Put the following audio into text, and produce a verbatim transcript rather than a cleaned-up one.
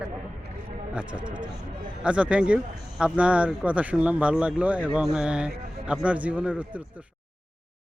আচ্ছা আচ্ছা আচ্ছা আচ্ছা, thank you. আপনার কথা শুনলাম, ভালো লাগলো এবং আহ, আপনার জীবনের উত্তরোত্তর।